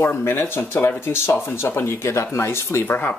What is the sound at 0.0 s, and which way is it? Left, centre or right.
Speech, left.